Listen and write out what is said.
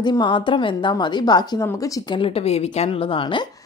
മാത്രം വെന്താൽ മതി, ബാക്കി നമുക്ക് ചിക്കനിലിട്ട് വേവിക്കാനുള്ളതാണ്.